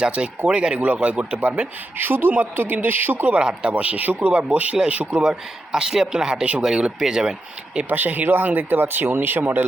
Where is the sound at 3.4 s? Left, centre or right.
Right.